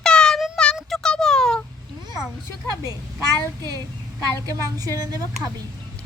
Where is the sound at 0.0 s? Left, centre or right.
Centre.